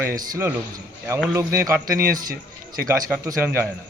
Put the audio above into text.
এসেছিলো লোকজন, এমন লোক দিয়ে কাটতে নিয়ে এসছে, সে গাছ কাটতেও সেরকম জানে না।